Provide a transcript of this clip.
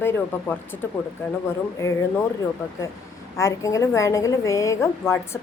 രൂപ കുറച്ചിട്ട് കൊടുക്കുകയാണ്, വെറും 700 രൂപക്ക്. ആർക്കെങ്കിലും വേണമെങ്കിൽ വേഗം വാട്സപ്പ്.